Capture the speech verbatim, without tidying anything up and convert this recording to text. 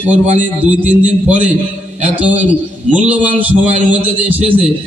কোরবানির দুই তিন দিন পরে এত মূল্যবান সময়ের মধ্যে দিয়ে এসেছে।